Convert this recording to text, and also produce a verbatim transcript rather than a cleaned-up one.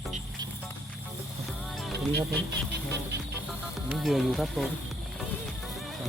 สวัสดีครับผม อันนี้เหยื่ออยู่ครับผม